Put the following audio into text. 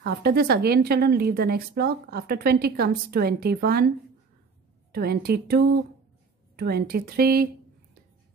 After this again children, leave the next block. After 20 comes 21, 22, 23,